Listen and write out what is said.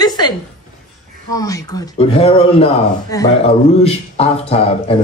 Listen. Oh my God. Udhero Na by Arooj Aftab and